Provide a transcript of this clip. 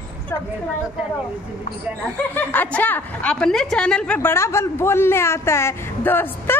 Subscribe करो। अच्छा, अपने चैनल पे बड़ा बल बोलने आता है दोस्तों।